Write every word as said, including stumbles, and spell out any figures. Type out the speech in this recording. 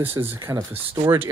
This is kind of a storage